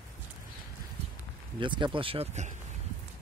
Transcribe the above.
Детская площадка.